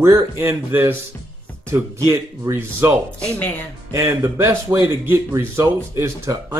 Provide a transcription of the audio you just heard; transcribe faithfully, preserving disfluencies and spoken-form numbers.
We're in this to get results. Amen. And the best way to get results is to